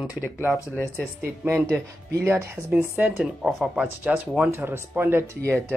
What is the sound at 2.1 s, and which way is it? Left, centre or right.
Speech, right.